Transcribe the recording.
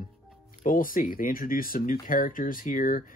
But we'll see. They introduced some new characters here.